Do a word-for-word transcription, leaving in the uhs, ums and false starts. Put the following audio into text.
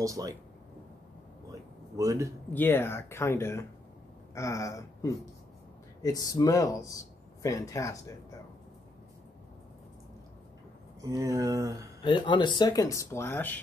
Like, like wood. Yeah, kinda. Uh, hmm. It smells fantastic, though. Yeah. On a second splash,